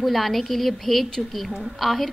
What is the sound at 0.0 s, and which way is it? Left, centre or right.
A woman's voice, centre.